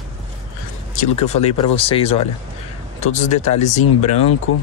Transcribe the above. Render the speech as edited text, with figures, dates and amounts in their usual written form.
Aquilo que eu falei pra vocês, olha. Todos os detalhes em branco.